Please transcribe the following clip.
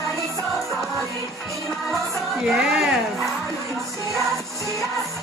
Yes.